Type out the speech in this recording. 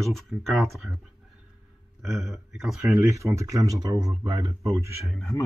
Alsof ik een kater heb. Ik had geen licht, want de klem zat over beide pootjes heen. Maar